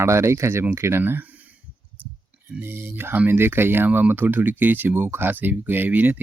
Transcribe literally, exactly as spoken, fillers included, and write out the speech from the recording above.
માળા રાખ્યા છે પંખીડાના. અને સામે દેખાય એ આંબામાં થોડી થોડી કેરી છે, બહુ ખાસ એવી કોઈ આવી નથી.